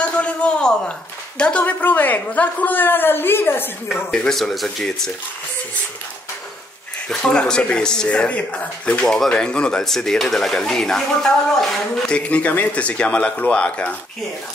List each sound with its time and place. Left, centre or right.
0.0 s a man's voice: centre; by 3.7 s left
4.1 s speech: centre
4.4 s speech: centre
7.1 s speech: centre
9.0 s speech: centre
12.3 s a woman's voice: left